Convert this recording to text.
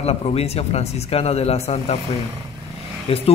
La provincia franciscana de la Santa Fe. Estuvo